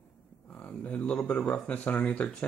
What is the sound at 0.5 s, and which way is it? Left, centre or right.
Speech, left.